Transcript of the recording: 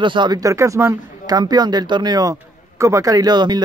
A Víctor Kersman, campeón del torneo Copa Cariló.